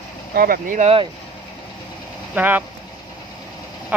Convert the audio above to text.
ก็แบบนี้เลย นะครับ